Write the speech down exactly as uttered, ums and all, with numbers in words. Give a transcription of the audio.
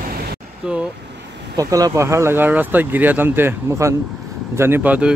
To Pakala Pahar laga rasta giria time te moikhan jani pa tu.